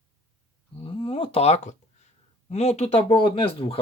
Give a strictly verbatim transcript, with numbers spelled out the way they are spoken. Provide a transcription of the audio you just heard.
Ну, так от. Ну, тут або одне з двох.